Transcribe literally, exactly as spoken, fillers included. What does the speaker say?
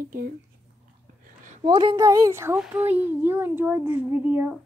Well then guys, hopefully you enjoyed this video.